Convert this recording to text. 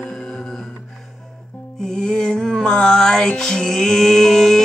In my key.